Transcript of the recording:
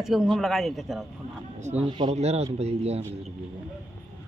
हम लगा देते तेरा फोन। इसमें पड़ोस ले रहा हूँ, 25 ले 25 रुपये।